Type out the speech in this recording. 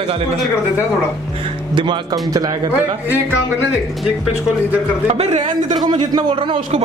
लगा लेना। इधर कर देते हैं थोड़ा, दिमाग कम चलाया कर थोड़ा। एक काम करना, देख एक पिच को इधर कर दे। अबे रहने दे, तेरे को मैं जितना बोल रहा हूँ ना उसको।